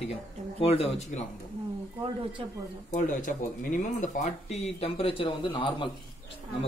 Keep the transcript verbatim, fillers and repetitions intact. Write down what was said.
Gold வச்சுக்கலாம். Gold வச்சா போதும். கோல்டு வச்சா போதும். மினிமம் இந்த ஃபார்ட்டி டெம்பரேச்சரை வந்து நார்மல் நம்ம.